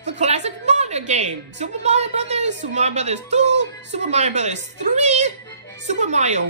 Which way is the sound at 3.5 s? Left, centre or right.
Right.